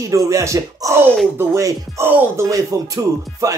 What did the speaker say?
Reaction all the way from 2 5.